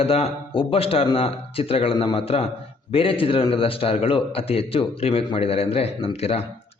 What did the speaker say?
ಒಬ್ಬ ಸ್ಟಾರ್ನ ಚಿತ್ರಗಳನ್ನು ಮಾತ್ರ ಬೇರೆ ಚಿತ್ರರಂಗದ ಸ್ಟಾರ್ಗಳು ಅತಿ ಹೆಚ್ಚು ರೀಮೇಕ್ ಮಾಡಿದ್ದಾರೆ ಅಂದರೆ ನಂಬ್ತೀರಾ?